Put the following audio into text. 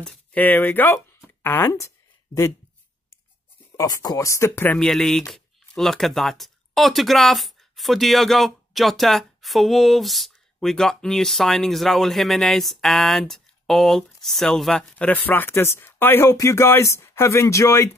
Here we go. And of course, the Premier League. Look at that. Autograph for Diogo Jota for Wolves. We got new signings, Raul Jimenez, and all silver refractors. I hope you guys have enjoyed.